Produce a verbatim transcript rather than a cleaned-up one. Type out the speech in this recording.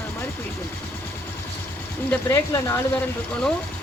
மாதிரி பிடிக்கணும். இந்த பிரேக்கில் நாலு விரல் இருக்கணும்.